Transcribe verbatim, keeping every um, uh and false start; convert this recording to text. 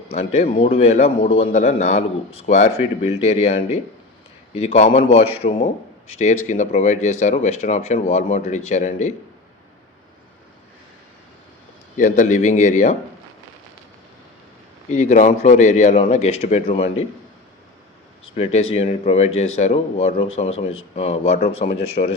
అంటే మూడు వేల మూడు వందల నాలుగు square feet built area అండి. ఇది common washroom, stairs కింద ప్రొవైడ్ చేశారు. Western option wall mounted ఇచ్చారండి. ఇదంతా లివింగ్ ఏరియా. ఇది గ్రౌండ్ ఫ్లోర్ ఏరియాలో ఉన్న గెస్ట్ బెడ్రూమ్ అండి. Split AC unit provide చేశారు. వార్డ్రోబ్ సంబంధించిన వార్డ్రోబ్ సంబంధించిన స్టోరేజ్.